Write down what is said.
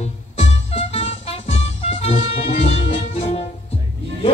Y